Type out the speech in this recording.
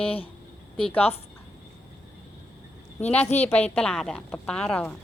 ตีกอล์ฟ มีหน้าที่ไปตลาดอ่ะป๊าป๊าเราอะ